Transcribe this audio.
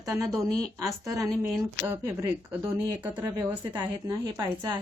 त्यांना दोन्ही अस्तर आणि मेन फॅब्रिक दोन्ही एकत्र व्यवस्थित आहेत ना हे पाहायचं आहे.